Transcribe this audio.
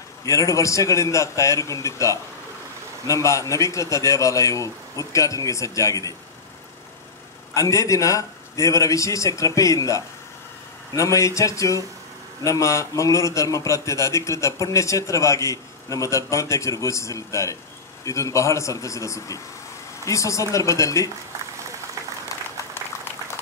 2 ವರ್ಷಗಳಿಂದ ತಯಾರುಗೊಂಡಿದ್ದ ನಮ್ಮ ನವೀಕೃತ ದೇವಾಲಯವು ಉದ್ಘಾಟನೆಗೆ ಸಜ್ಜಾಗಿದೆ. ಅಂದೇ ದಿನ ದೇವರ ವಿಶೇಷ ಕೃಪೆಯಿಂದ ನಮ್ಮ ಈ ಚರ್ಚು ನಮ್ಮ ಮಂಗಳೂರು ಧರ್ಮ ಪ್ರಾಂತ್ಯದ ಅಧಿಕೃತ ಪುಣ್ಯಕ್ಷೇತ್ರವಾಗಿ ನಮ್ಮ ಧರ್ಮಾಧ್ಯಕ್ಷರು ಘೋಷಿಸಲಿದ್ದಾರೆ. ಇದೊಂದು ಬಹಳ ಸಂತಸದ ಸುದ್ದಿ. ಈ ಸುಸಂದರ್ಭದಲ್ಲಿ.